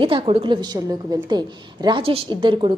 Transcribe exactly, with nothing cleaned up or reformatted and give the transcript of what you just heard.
మిగతా కొడుకుల విషయంలోకి వెళ్తే రాజేష్ ఇద్దరు కొడుకు.